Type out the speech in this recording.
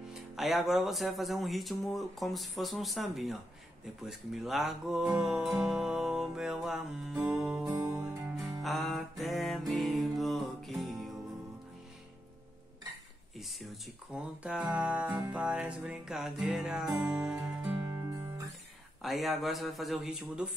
Aí agora você vai fazer um ritmo como se fosse um sambinha, ó. Depois que me largou, meu amor, até me bloqueou. E se eu te contar, parece brincadeira. Aí agora você vai fazer o ritmo do